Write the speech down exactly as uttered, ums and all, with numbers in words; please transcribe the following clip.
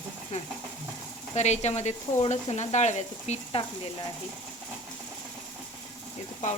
हां, तर याच्यामध्ये थोडंसं ना डाळव्याचं पीठ टाकलेलं आहे. याचं पावडर.